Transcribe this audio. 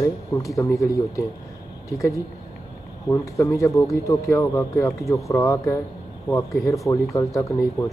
खून की कमी के लिए होते हैं। ठीक है जी। खून की कमी जब होगी तो क्या होगा कि आपकी जो खुराक है वो आपके हेयर फॉलिकल तक नहीं पहुंच।